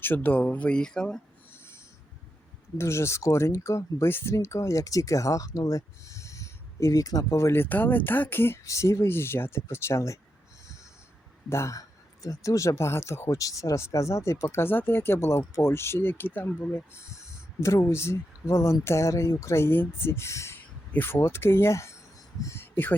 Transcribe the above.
Чудово виїхала. Дуже скоренько, бистренько, як тільки гахнули і вікна повилітали, так і всі виїжджати почали. Да, то дуже багато хочеться розказати і показати, як я була в Польщі, які там були друзі, волонтери і українці, і фотки є. І